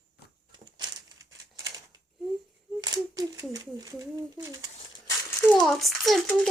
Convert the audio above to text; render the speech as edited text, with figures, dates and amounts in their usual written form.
우와, 진짜 예쁜 게.